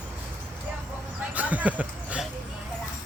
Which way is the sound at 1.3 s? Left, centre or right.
Right.